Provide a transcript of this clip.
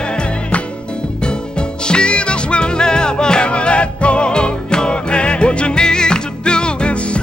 Jesus will never, never let go of your hand. What you need to do is.